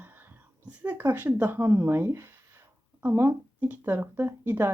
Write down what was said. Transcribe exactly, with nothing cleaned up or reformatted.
Size karşı daha naif ama iki tarafı da idare.